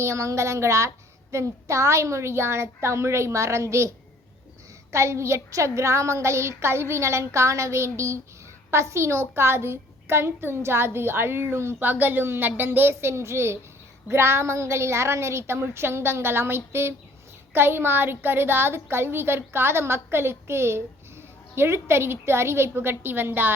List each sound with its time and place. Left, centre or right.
0.0 s a child's voice: right